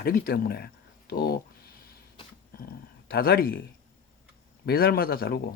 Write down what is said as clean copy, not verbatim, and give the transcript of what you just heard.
다르기 때문에 또 다달이 매달마다 다르고.